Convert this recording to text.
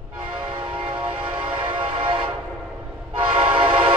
(no speech)